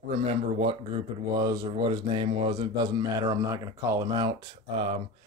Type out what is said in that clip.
Remember what group it was or what his name was. It doesn't matter. I'm not going to call him out.